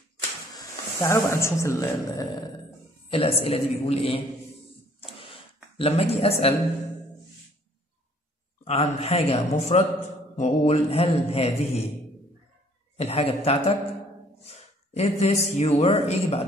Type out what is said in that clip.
تعالوا بقى نشوف الأسئلة دي بيقول إيه. لما أجي أسأل عن حاجة مفرد وأقول هل هذه الحاجة بتاعتك، is this your، يجي بعد.